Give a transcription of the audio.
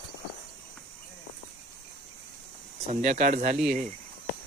संध्याकाळ झाली आहे.